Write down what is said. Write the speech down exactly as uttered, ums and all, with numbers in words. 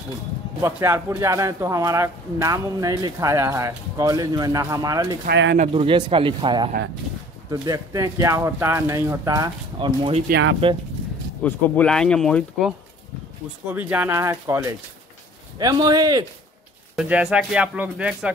बख्तियारपुर जा रहे हैं तो हमारा नाम उम नहीं लिखाया है कॉलेज में, ना हमारा लिखाया है ना दुर्गेश का लिखाया है। तो देखते हैं क्या होता है नहीं होता है। और मोहित यहाँ पे, उसको बुलाएंगे मोहित को, उसको भी जाना है कॉलेज। ए मोहित, तो जैसा कि आप लोग देख सकते।